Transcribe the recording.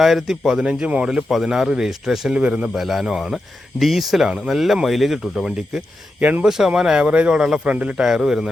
2015 model 16 രജിസ്ട്രേഷനിൽ വരുന്ന Baleno ആണ്. ഡീസലാണ്. നല്ല മൈലേജ് കിട്ടും കേട്ടോ വണ്ടിക്ക്. 80% ആവറേജോടുള്ള ഫ്രണ്ടിൽ ടയർ വരുന്നുണ്ട്.